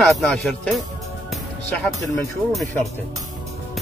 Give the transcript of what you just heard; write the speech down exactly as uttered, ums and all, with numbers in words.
ناشرته، سحبت المنشور ونشرته.